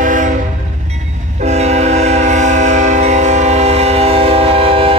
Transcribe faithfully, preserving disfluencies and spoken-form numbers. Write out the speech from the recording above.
(no speech)